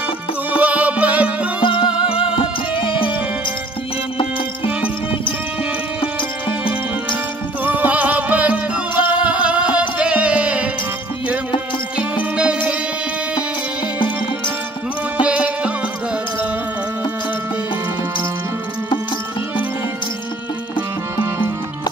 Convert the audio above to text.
दुआ बदुआ के ये मुमकिन नहीं, दुआ बदुआ के ये मुमकिन नहीं, मुझे तो दगा दे मुमकिन नहीं।